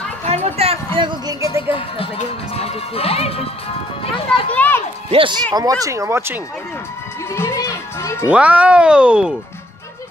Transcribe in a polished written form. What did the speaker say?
Yes, I'm watching, I'm watching. Wow!